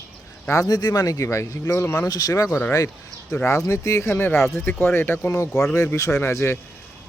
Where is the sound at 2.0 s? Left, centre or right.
Left.